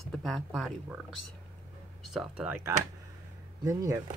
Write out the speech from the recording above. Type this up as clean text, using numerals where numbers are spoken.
The Bath Body Works stuff that I got. Then you have